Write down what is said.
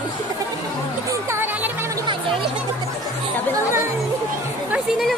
Sorry, ano pala maging fangirl? Sabi ko, Sino.